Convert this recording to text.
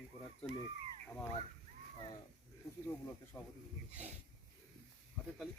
করার জন্য আমার কুচুগাঁও ব্লকের সভাপতি অনুরোধ করলাম। হাতের তালি।